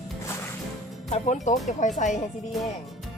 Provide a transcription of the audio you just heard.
ถ้าฝนตกจะค่อยใส่ให้สิดีแฮง